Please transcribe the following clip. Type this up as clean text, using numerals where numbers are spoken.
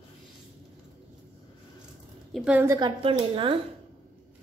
இப்போ வந்து கட் பண்ணிடலாம்.